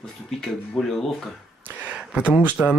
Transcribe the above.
Поступить как бы более ловко. Потому что